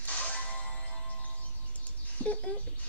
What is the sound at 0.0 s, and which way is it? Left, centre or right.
Music, left.